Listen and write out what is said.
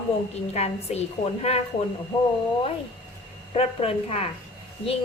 วงกินกัน 4 คน 5 คน โอ้โห เพลิดเพลินค่ะ ยิ่ง